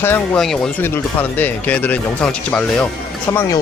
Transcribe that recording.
사양 고양이 원숭이들도 파는데 걔네들은 영상을 찍지 말래요. 사막.